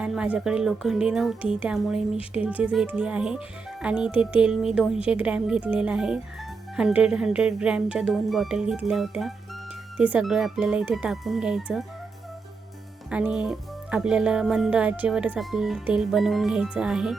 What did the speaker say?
माझ्याकडे लोखंडी नव्हती, त्यामुळे मी स्टीलचीच घेतली आहे. आणि इथे तेल मी 200 ग्रॅम घेतलेलं आहे. 100 100 ग्रॅमच्या 2 बॉटल घेतल्या होत्या. ते सगळं आपल्याला इथे टाकून घ्यायचं आणि आपल्याला मंद आचेवरच आपल्याला तेल बनवून घ्यायचं आहे.